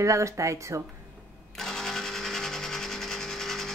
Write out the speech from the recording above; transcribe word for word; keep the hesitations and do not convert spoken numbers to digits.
El lado está hecho.